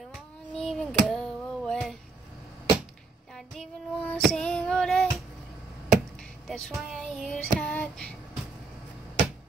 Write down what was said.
It won't even go away. Not even one single day. That's why I use hack.